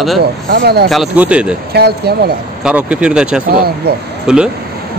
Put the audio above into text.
Bor. Hamma narsa. Kalitga o'taydi. Kalitga ham oladi. Коробка передача si bor. Ha, bor. Puli?